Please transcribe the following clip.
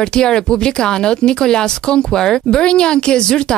Partia Republikanët, Nicholas Conquer, bëri një ankesë zyrtare.